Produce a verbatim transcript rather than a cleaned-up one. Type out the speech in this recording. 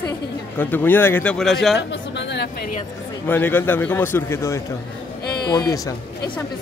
Con tu cuñada que está por allá. Estamos sumando las ferias, sí. Bueno, y contame, ¿cómo surge todo esto? Eh, ¿Cómo empieza? Ella empezó.